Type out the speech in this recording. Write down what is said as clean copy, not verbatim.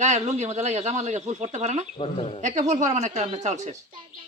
গায়ের লুঙ্গির মধ্যে লাগে জামা লাগে ফুল পড়তে পারে না, একটা ফুল পরা মানে একটা আপনার চাউল শেষ।